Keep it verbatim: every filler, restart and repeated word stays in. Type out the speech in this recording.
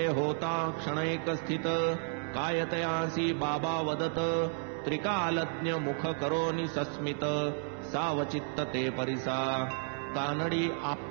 होता क्षणैक स्थित, कायतयासी बाबा वदत, त्रिकालज्ञ मुख करोनी सस्मित, सावचित्त ते परिसा. कानडी.